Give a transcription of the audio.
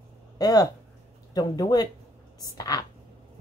Ugh. Don't do it. Stop.